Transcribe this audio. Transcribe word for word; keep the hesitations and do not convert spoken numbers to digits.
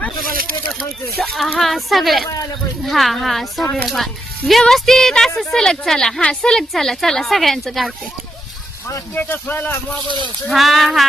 स- हा सगळ्या, हा हा सगळ्या बा- व्यवस्थित असं सलग चला. हा, सलग चला, चला, सगळ्यांचं काढते. हा हा.